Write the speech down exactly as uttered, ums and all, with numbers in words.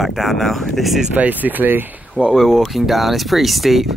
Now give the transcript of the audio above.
Back down now. This is basically what we're walking down. It's pretty steep.